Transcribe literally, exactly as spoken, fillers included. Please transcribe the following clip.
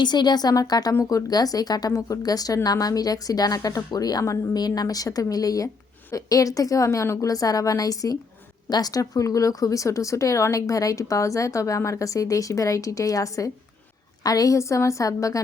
এই সাইডে আছে আমার কাটা মুকুট গাছ। এই কাটা মুকুট গাছটার নাম আমি রাখছি ডানা কাটা পরি, আমার মেয়ের নামের সাথে মিলাইয়া। তো এর থেকেও আমি অনেকগুলো চারা বানাইছি। গাছটার ফুলগুলো খুবই ছোট ছোট, এর অনেক ভ্যারাইটি পাওয়া যায়, তবে আমার কাছে এই দেশি ভ্যারাইটিটাই আছে। আর এই হচ্ছে আমার ছাদ বাগান।